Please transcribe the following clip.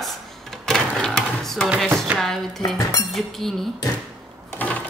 So let's try with a zucchini.